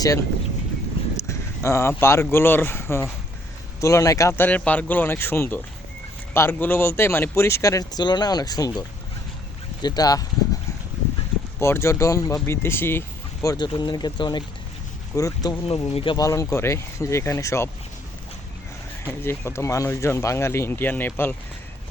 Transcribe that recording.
পার্কগুলোর তুলনায় কাতারের পার্কগুলো অনেক সুন্দর। পার্কগুলো বলতে মানে পরিষ্কারের তুলনায় অনেক সুন্দর, যেটা পর্যটন বা বিদেশি পর্যটনের ক্ষেত্রে অনেক গুরুত্বপূর্ণ ভূমিকা পালন করে। যে এখানে সব এই যে কত মানুষজন, বাঙালি, ইন্ডিয়ান, নেপাল।